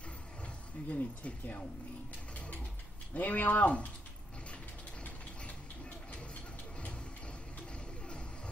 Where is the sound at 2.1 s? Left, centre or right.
Left.